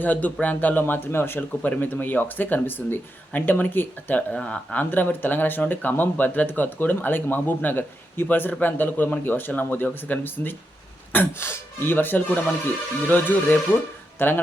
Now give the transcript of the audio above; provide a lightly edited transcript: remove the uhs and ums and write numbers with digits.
సరిహద్దు ప్రాంతాల్లో మాత్రమే వర్షాలకు పరిమితమయ్యే అవకాశం కనిపిస్తుంది. అంటే మనకి ఆంధ్ర మరియు తెలంగాణ రాష్ట్రం అంటే ఖమ్మం, భద్రాద్రి కొత్తగూడెం, అలాగే మహబూబ్ నగర్ ఈ పరిసర ప్రాంతాల్లో కూడా మనకి వర్షాలు నమోదు అవకాశం కనిపిస్తుంది. ఈ వర్షాలు కూడా మనకి ఈరోజు రేపు తెలంగాణ.